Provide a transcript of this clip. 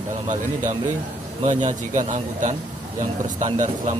Dalam hal ini Damri menyajikan angkutan yang berstandar selama.